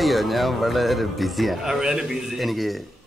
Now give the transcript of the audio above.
അയ്യോ, ഞാൻ വളരെ ബിസിയാണ്. Really busy. എനിക്ക്.